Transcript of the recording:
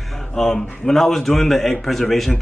When I was doing the egg preservation